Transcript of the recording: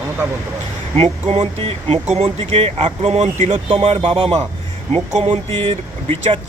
মমতা বন্দ্যোপাধ্যায়। মুখ্যমন্ত্রীকে আক্রমণ তিলোত্তমার বাবা মা। মুখ্যমন্ত্রীর বিচার।